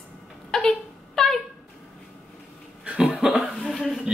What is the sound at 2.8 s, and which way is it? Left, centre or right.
Cough, centre.